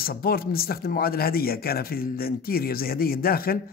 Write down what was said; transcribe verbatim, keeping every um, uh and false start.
Support بنستخدم المعادلة هذه، كان في ال interior زي هذه الداخل.